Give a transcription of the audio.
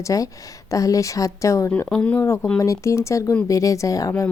যায় তাহলে স্বাদটা অন্যরকম, মানে 3-4 গুণ বেড়ে যায় আমার।